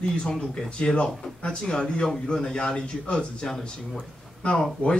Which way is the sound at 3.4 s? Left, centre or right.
Centre.